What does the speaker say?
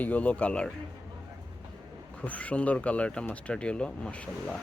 Yellow colour, খুব সুন্দর colour এটা, মাস্টার্ড ইয়েলো, মাশাআল্লাহ।